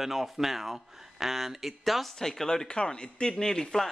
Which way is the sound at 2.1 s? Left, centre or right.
Centre.